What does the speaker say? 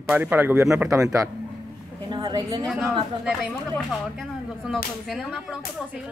Y para el gobierno departamental. Que nos arreglen eso lo más pronto Le pedimos que por favor que nos solucionen lo más pronto posible.